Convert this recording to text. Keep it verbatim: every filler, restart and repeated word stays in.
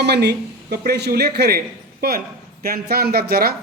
मामांनी कपडे शिवले खरे, पण त्यांचा अंदाज जरा.